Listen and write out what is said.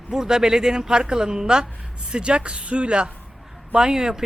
Burada belediyenin park alanında sıcak suyla banyo yapıyor.